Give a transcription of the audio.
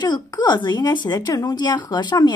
这个个字应该写在正中间，和上面。